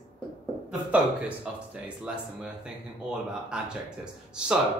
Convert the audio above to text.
the focus of today's lesson. We're thinking all about adjectives. So,